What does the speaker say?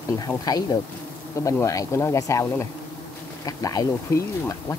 Mình không thấy được cái bên ngoài của nó ra sao nữa nè. Cắt đại luôn, phí mặt quá.